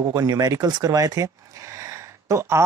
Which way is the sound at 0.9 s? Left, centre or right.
Right.